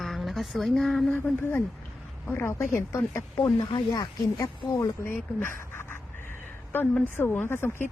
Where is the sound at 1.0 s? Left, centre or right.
Centre.